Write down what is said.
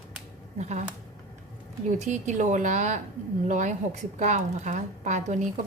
นะคะ อยู่ที่กิโลละ169นะคะ ปลาตัวนี้ก็